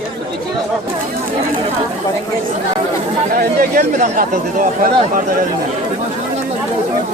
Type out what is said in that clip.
Önce gelmeden katıldı o bardak eline.